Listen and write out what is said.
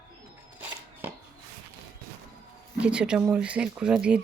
কিছুটা মরিচের গুঁড়া দিয়ে।